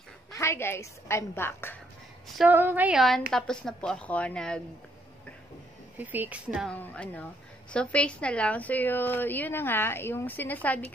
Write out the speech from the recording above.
Hi guys! I'm back. So, ngayon, tapos na po ako nag-fix ng ano. So, face na lang. So, yun na nga, yung sinasabi